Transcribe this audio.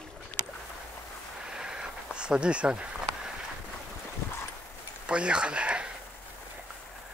Садись, Ань. Поехали.